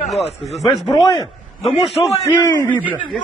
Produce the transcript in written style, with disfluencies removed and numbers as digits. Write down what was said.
Без зброї? Тому що в Києві, блядь.